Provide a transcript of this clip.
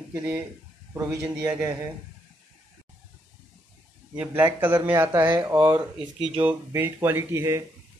के लिए प्रोविज़न दिया गया है। ये ब्लैक कलर में आता है और इसकी जो बिल्ड क्वालिटी है।